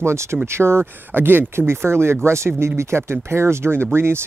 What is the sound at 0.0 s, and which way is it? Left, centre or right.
Speech, right.